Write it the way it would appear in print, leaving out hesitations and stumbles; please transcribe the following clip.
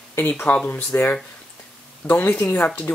any problems there. The only thing you have to do